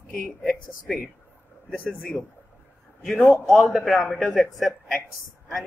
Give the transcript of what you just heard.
kx square. This is 0. You know all the parameters except x, and